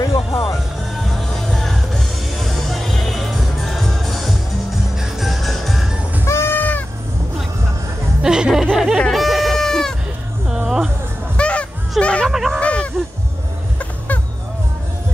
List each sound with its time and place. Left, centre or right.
0.0 s music: left
1.3 s music: centre
6.2 s sheep: left
8.2 s music: centre
8.7 s snicker: centre
9.1 s goat: centre
10.5 s music: centre
11.3 s music: centre
12.0 s a sound: centre
12.3 s a sound: centre
12.5 s a sound: centre
13.7 s fowl: left